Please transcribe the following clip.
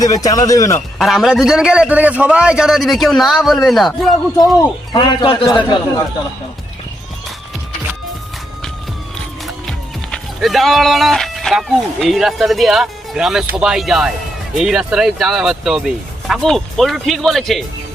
দেবে, চাঁদা দেবে না। আর আমরা দুজন গেলে তোদেরকে সবাই চাঁদা দিবে, কেউ না বলবে না। চলো। দাঁড়া দাঁড়া দাঁড়া কাকু, এই রাস্তাটা দিয়া গ্রামে সবাই যায়, এই রাস্তাটাই চাঁদা ভরতে হবে। কাকু, পল্টু ঠিক বলেছে।